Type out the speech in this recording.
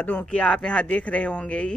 दूं कि आप यहाँ देख रहे होंगे।